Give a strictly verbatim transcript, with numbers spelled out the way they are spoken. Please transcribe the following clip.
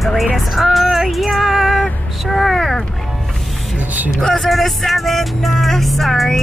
The latest, oh yeah, sure. Closer to seven, uh, sorry.